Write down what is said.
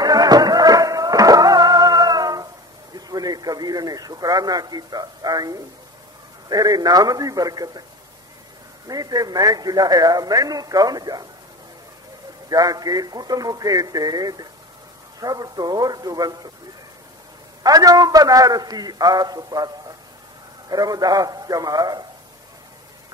जिस वेले कबीर ने शुक्राना किया, साईं तेरे नाम दी बरकत है, नहीं ते मैं जुलाया मैनू कौन जान। जाके कुटुंब के टेढ़ सब टोर जुबंत अजो बनारसी आस पासा रमदास चमार।